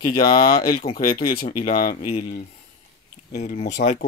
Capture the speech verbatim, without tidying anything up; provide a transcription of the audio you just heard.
Que ya el concreto y el, y la, y el, el mosaico.